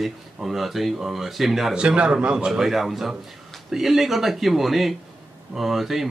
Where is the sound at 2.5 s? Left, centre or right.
Centre.